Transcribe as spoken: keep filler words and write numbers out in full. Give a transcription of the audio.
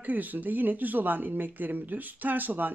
Arka yüzünde yine düz olan ilmeklerimi düz, ters olan